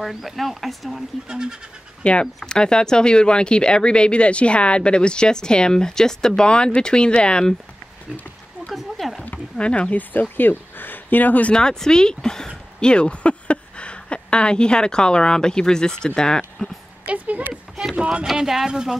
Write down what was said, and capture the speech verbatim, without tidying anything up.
But no, I still want to keep him. Yeah, I thought Sophie would want to keep every baby that she had, but it was just him. Just the bond between them. Well, because look at him. I know, he's so cute. You know who's not sweet? You. uh, he had a collar on, but he resisted that. It's because his mom and dad were both